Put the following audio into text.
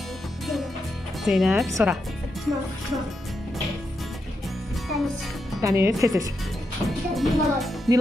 Zeynəb, sonra. Dəniz. Dəniz, tez-tez.